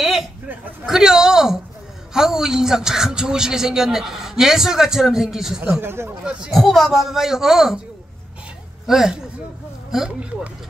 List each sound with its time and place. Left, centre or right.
0.0 s a sound: centre
2.1 s a man's voice: centre
5.6 s speech: right
6.5 s speech: centre
8.8 s speech: centre